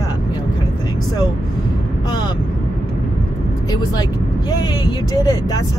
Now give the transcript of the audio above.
up, you know, kind of thing. So, it was like, yay, you did it. That's